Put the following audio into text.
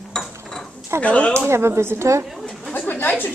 Hello, we have a visitor. Liquid nitrogen.